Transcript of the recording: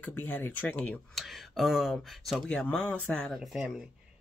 Could be how they tracking you. So we got mom's side of the family.